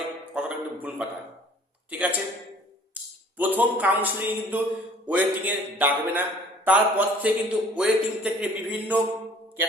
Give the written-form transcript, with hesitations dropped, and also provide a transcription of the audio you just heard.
কথাটা কিন্তু ভুল কথা, ঠিক আছে? প্রথম কাউন্সিলিং কিন্তু ওয়েটিং এ ডাকবে না, তারপর থেকে কিন্তু ওয়েটিং থেকে বিভিন্ন।